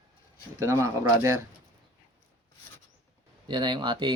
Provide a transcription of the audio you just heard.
Ito na mga kabrader. Yan na yung ating